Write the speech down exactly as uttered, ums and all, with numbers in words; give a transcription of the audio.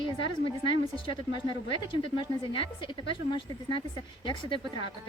І зараз ми дізнаємося, що тут можна робити, чим тут можна зайнятися, і також ви можете дізнатися, як сюди потрапити.